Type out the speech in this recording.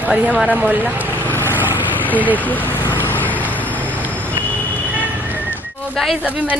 और ये हमारा मोहल्ला, ये देखिए। तो गाइस अभी मैंने